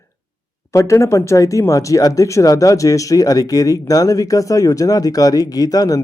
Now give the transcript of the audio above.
ಪಟ್ಟಣ ಪಂಚಾಯಿತಿ ಮಾಜಿ ಅಧ್ಯಕ್ಷರಾದ ಜಯಶ್ರೀ ಅರಿಕೇರಿ, ಜ್ಞಾನ ವಿಕಾಸ ಯೋಜನಾಧಿಕಾರಿ ಗೀತಾನಂದ.